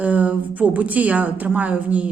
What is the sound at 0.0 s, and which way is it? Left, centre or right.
A woman's voice, right.